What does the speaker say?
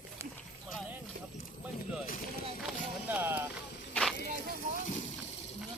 มันแน่นครับไม่มีเลย เหมือน